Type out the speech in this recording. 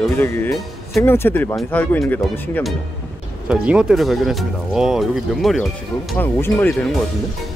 여기저기 생명체들이 많이 살고 있는 게 너무 신기합니다. 자, 잉어떼를 발견했습니다. 와, 여기 몇 마리야 지금? 한 50마리 되는 것 같은데?